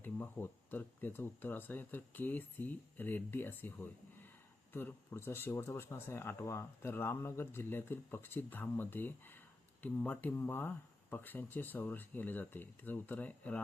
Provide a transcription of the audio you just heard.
टिंबा होत. तर त्याचं उत्तर असं आहे, तर के. सी. रेड्डी असे होय. तर पुढचा शेवटचा प्रश्न असा आहे आठवा, तर रामनगर जिल्ह्यातील पक्षीधाममध्ये टिंबाटिंबा पक्ष्यांचे संरक्षण केले जाते. त्याचं उत्तर आहे.